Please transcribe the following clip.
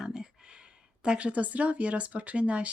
Także to zdrowie rozpoczyna